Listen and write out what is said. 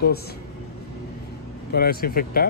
Para desinfectar.